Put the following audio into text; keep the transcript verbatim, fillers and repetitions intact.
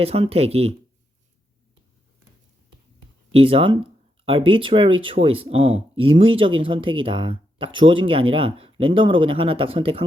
선택이 is an arbitrary choice. 어, 임의적인 선택이다. 딱 주어진 게 아니라 랜덤으로 그냥 하나 딱 선택한.